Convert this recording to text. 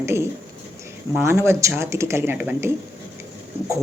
మానవ జాతికి కలిగినటువంటి.